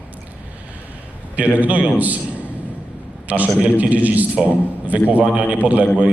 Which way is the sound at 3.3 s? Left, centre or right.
Right.